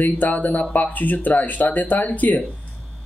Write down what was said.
Deitada na parte de trás, tá? Detalhe que